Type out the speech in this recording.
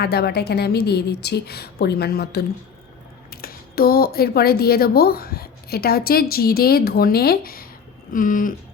আদা বাটা এখানে আমি দিয়ে দিচ্ছি পরিমাণ মতন। তো এরপরে দিয়ে দেবো এটা হচ্ছে জিরে, ধনে।